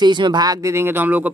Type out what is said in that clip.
इसमें भाग दे देंगे तो हम लोग को।